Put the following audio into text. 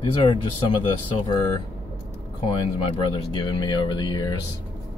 These are just some of the silver coins my brother's given me over the years.